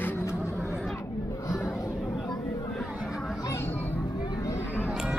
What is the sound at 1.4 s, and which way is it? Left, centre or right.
Chatter, left.